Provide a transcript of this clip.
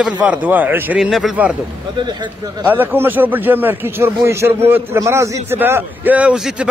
في الفاردو، 20 في الفاردو. هذا اللي حيت. هذاك هو مشروب الجمال، كي تشربوا يشربوا المرأة زيد تبها وزيد تبها.